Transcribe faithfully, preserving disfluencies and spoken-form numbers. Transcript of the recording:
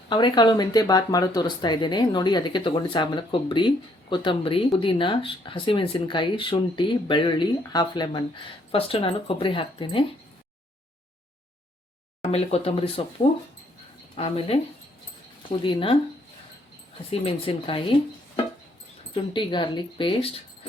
ಅವರೆಕಾಳು ಮೆಂತೆ ಬಾತ್ ಮಾಡೋದು ತೋರಿಸ್ತಾ ಇದ್ದೇನೆ ನೋಡಿ. ಅದಕ್ಕೆ ತಗೊಂಡು ಸಾಮಾನು ಕೊಬ್ಬರಿ, ಕೊತ್ತಂಬರಿ, ಪುದೀನ, ಹಸಿಮೆಣಸಿನ್ಕಾಯಿ, ಶುಂಠಿ, ಬೆಳ್ಳುಳ್ಳಿ, half lemon. First ನಾನು ಕೊಬ್ಬರಿ ಹಾಕ್ತೇನೆ, ಆಮೇಲೆ ಕೊತ್ತಂಬರಿ ಸೊಪ್ಪು, ಆಮೇಲೆ ಪುದೀನ, ಹಸಿಮೆಣಸಿನ್ಕಾಯಿ, ಶುಂಠಿ ಗಾರ್ಲಿಕ್ ಪೇಸ್ಟ್.